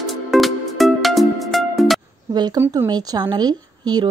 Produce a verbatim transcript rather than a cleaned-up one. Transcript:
Welcome to my channel. ఈరోజు.